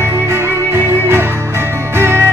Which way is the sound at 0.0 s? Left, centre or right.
Right.